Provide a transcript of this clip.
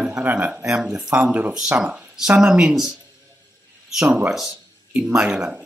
Harana. I am the founder of Sama. Sama means sunrise in Maya language.